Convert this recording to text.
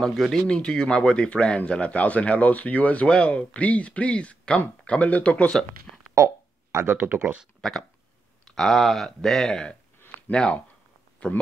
Good evening to you, my worthy friends, and a thousand hellos to you as well. Please, please, come, come a little closer. Oh, a little too close. Back up. Ah, there. Now, for